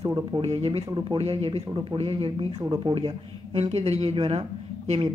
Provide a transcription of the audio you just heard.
Pseudopodia, ये भी pseudopodia, ये भी सूडोपोडिया, ये भी सूडोपोडिया, इनके ज़रिए जो है ना ये।